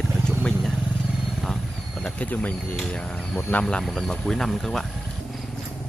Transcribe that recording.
Ở chỗ mình nhé. Đó, ở Đoàn Kết cho mình thì một năm làm một lần vào cuối năm các bạn.